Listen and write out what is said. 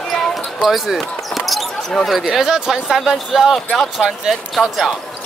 不好意思，请后退一点。有时候传2/3，不要传直接到脚。